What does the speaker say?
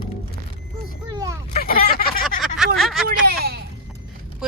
Kurkure.